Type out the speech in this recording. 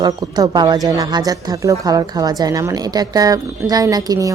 কোথাও পাওয়া যায় না, হাজার থাকলেও খাবার খাওয়া যায় না। মানে এটা একটা জানি না কি নিয়ম।